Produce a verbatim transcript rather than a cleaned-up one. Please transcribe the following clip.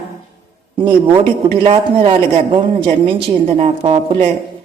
నీ బోటి కుటిలాత్మరాలి గర్భమును జన్మించి ఇందున పాపులే.